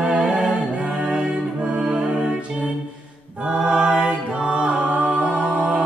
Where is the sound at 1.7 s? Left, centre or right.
Centre.